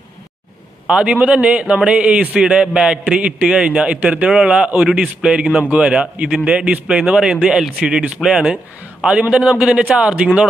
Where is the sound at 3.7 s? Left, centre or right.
Right.